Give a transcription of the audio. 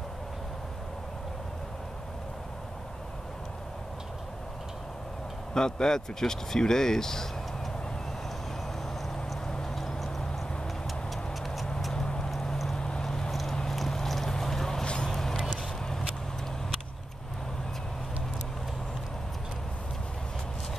Not bad for just a few days.